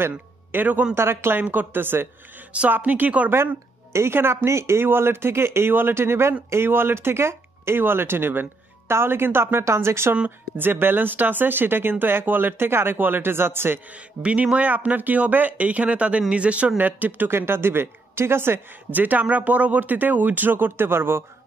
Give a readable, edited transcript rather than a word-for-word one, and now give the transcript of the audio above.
এরকম তারা ক্লাইম করতেছে। সো আপনি কি করবেন, এইখানে আপনি এই ওয়ালেট থেকে এই ওয়ালেটে নেবেন, এই ওয়ালেট থেকে এই ওয়ালেটে নেবেন, তাহলে কিন্তু আপনার ট্রানজেকশন যে ব্যালেন্সটা আছে সেটা কিন্তু এক ওয়ালেট থেকে আরেক ওয়ালেটে যাচ্ছে। বিনিময়ে আপনার কি হবে, এইখানে তাদের নিজস্ব নেটিভ টোকেনটা দিবে, ঠিক আছে, যেটা আমরা পরবর্তীতে উইথড্র করতে পারবো।